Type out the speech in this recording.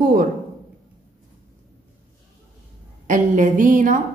الذين.